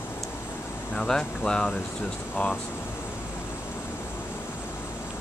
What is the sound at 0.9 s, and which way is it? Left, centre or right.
Speech, centre.